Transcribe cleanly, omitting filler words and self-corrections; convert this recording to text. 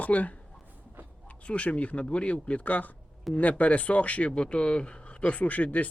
Сушимо їх на дворі, у клітках. Не пересохші, бо то хто сушить десь.